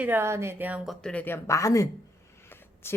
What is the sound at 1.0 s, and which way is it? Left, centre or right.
Speech, centre.